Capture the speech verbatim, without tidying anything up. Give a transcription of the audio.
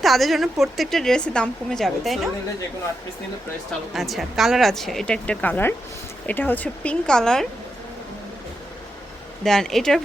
তাদের জন্য প্রত্যেকটা ড্রেসের দাম কমে যাবে, তাই না? হোলসেল নিলে যে কোনো আট পিস নিলে প্রাইস চালু কমবে। আচ্ছা, কালার আছে, এটা একটা কালার, এটা হচ্ছে পিঙ্ক কালার। দেন এটার।